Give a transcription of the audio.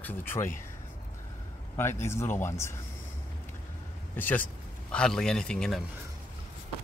To the tree, right? These little ones. It's just hardly anything in them.